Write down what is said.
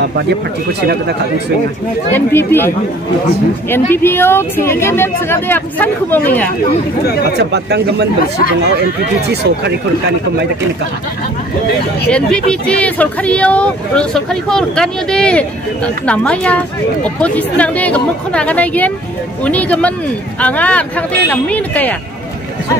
Badia party-ko chena gita ka·dongsoenga? NPP. NPP-o chegen chingade apsan ku·mongenga. Acha, batanggimin bilsi bongao NPP-chi sorkariko rikaniko maidake nika? NPP-chi sorkariko rikaniode namaia, opposition-rangde gimikkon aganaigen, uni gimin anga an·tangde name nikaia.